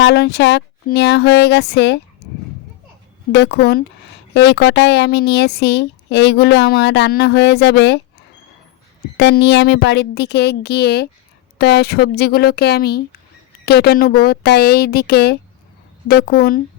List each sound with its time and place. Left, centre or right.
0.0 s speech: left
3.3 s speech: left
9.1 s a woman's voice: left